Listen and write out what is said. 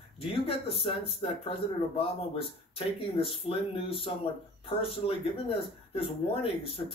Do you get the sense that President Obama was taking this Flynn news somewhat personally, given his warnings to